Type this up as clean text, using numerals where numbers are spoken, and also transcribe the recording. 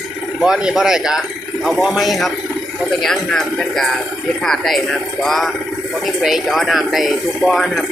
บ่อนี่บ่ได้กะเอาบ่อไม้ครับบ่เป็นหยังนะครับมันกะผิดพลาดได้นะครับจอบ่มีผู้ใดจอน้ำได้ทุกบ่อนะครับ